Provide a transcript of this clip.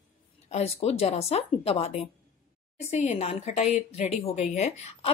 और इसको जरा सा दबा दें। इससे ये नान खटाई रेडी हो गई है। अब।